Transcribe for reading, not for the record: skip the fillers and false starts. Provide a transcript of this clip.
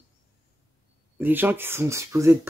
Les gens qui sont supposés être